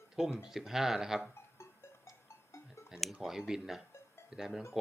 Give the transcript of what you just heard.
ทุ่ม 15นะครับ อันนี้ขอให้ win นะ จะได้ไม่ต้องกด